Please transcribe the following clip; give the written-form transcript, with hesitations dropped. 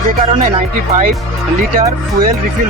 যে কারণে 95 litre fuel refill.